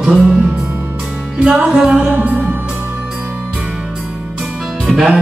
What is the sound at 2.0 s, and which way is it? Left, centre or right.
Music, right.